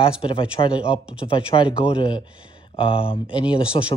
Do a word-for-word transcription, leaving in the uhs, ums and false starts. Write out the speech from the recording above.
But if I try to up, if I try to go to um, any other social